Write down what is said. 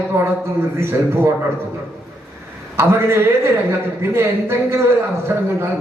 നിർത്തി self photo എടുത്തത്. അപ്പൊ ഇങ്ങനെ ഏത് രംഗത്തും പിന്നെ എന്തെങ്കിലും ഒരു അവസരം കണ്ടാൽ.